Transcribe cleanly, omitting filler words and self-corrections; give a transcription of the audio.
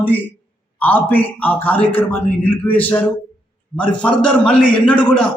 ఆపి ఆ కార్యక్రమాన్ని నిలిపివేశారు. మరి ఫర్దర్ మళ్ళీ ఎన్నడూ కూడా.